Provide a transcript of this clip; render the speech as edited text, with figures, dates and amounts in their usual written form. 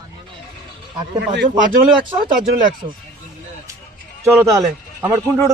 আটকে পাঁচজন, পাঁচজন হলেও 100, চারজন হলেও 100। চলো তাহলে আমার কোন।